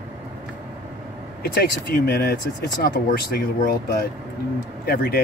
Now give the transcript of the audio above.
It takes a few minutes. It's not the worst thing in the world, but every day.